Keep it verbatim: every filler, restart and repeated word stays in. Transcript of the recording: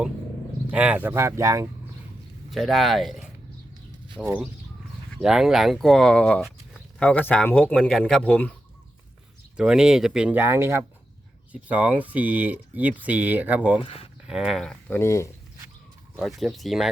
อ่าสภาพยาง ใช้ได้ ครับผม ยางหลังก็เท่ากับสามหกเหมือนกันครับผม ตัวนี้จะเป็นยางนี่ครับ สิบสอง สี่ ยี่สิบสี่ครับผมอ่าตัวนี้ รอยเก็บสีมา